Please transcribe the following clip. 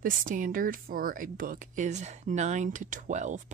The standard for a book is 9 to 12.